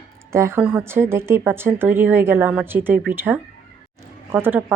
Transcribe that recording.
তো এখন হচ্ছে দেখতেই পাচ্ছেন তৈরি হয়ে গেল আমার চিতই পিঠা। কতটা।